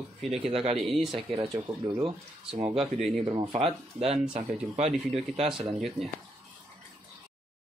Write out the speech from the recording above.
Video kita kali ini saya kira cukup dulu. Semoga video ini bermanfaat dan sampai jumpa di video kita selanjutnya.